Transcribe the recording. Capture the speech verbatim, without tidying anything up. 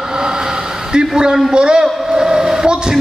ত্রিপুরান বড় পশ্চিম।